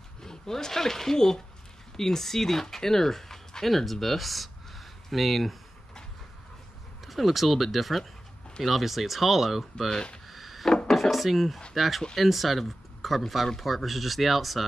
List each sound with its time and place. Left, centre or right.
0.2 s speech: centre
7.1 s speech: centre
9.8 s speech: centre
10.2 s a sound: centre
10.9 s speech: centre